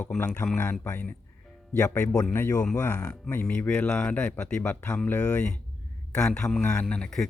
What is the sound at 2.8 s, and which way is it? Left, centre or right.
Speech, left.